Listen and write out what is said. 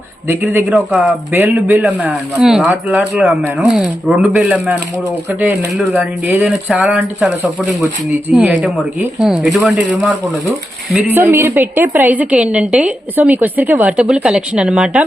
దగ్గర దగ్గర ఒక బేళ్ళు బేళ్ళు అమ్మాను అనమాట. లాట్ లాట్లు అమ్మాను, రెండు బేళ్ళు అమ్మాను, మూడు. ఒకటే నెల్లూరు కానివ్వండి, ఏదైనా చాలా అంటే చాలా సపోర్టింగ్ వచ్చింది ఈ ఐటమ్ వరకు. ఎటువంటి రిమార్క్ ఉండదు. మీరు సో మీరు పెట్టే ప్రైస్ కి ఏంటంటే, సో మీకు వచ్చేసరికి వర్తబుల్ కలెక్షన్ అనమాట.